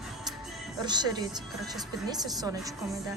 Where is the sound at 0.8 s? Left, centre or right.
Centre.